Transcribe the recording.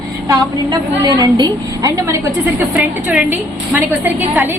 Top నిండా పూలేనండి. And మనకి వచ్చేసరికి ఫ్రంట్ చూడండి, మనకి వచ్చేసరికి కలీ.